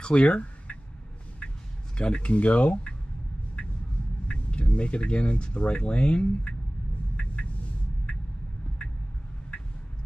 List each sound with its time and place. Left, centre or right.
0.1 s a sound: left
2.0 s speech: left
4.3 s speech: left